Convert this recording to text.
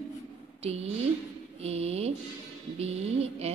T A B.